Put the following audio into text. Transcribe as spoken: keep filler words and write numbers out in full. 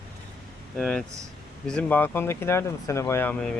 Evet. Bizim balkondakiler de bu sene bayağı meyve.